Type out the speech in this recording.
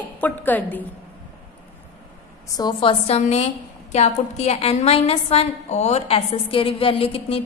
Put कर दी। So first हमने क्या पुट किया, n-1 और S square value कितनी?